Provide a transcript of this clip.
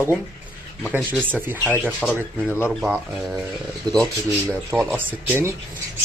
ما كانش لسه في حاجة خرجت من الأربع بيضات بتوع القص التاني.